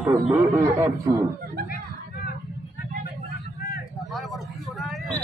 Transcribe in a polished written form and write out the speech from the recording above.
Untuk BEFC.